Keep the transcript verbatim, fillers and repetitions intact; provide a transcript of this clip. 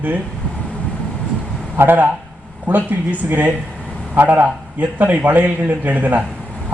அடரா குளத்தில் வீசுகிறேன், அடரா எத்தனை வளையல்கள் என்று எழுதினார்.